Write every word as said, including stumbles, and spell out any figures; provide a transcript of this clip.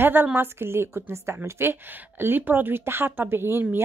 هذا الماسك اللي كنت نستعمل فيه، les produits تاعها طبيعيين.